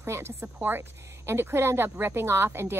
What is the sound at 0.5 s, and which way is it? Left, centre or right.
Speech, right.